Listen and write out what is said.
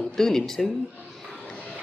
Tứ niệm xứ.